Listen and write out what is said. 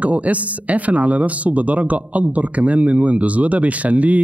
OS قافل على نفسه بدرجة أكبر كمان من ويندوز، وده بيخليه.